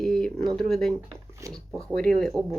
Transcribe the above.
І на другий день похворіли обоє.